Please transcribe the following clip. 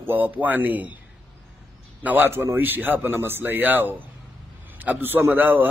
Kwa wapwani na watu wanaoishi hapa na maslahi yao. Abdulswamad hao.